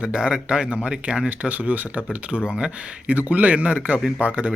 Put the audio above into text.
டேரெக்டாக இந்த மாதிரி கேனிஸ்டர் சொல்லி ஒரு செட்டப் எடுத்துகிட்டு வருவாங்க. இதுக்குள்ளே என்ன இருக்குது அப்படின்னு பார்க்கறத.